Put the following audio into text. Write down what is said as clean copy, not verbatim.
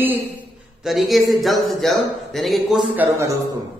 तरीके से जल्द से जल्द देने की कोशिश करूंगा दोस्तों।